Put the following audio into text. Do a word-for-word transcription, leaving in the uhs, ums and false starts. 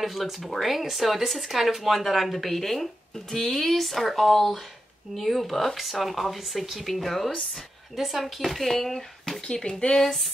Of looks boring. So this is kind of one that I'm debating. These are all new books, so I'm obviously keeping those. This I'm keeping, I'm keeping this.